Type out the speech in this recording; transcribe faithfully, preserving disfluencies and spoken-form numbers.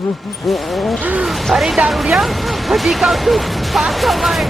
અરે દારૂડિયા, હજી કહું છું, પાછો વળ.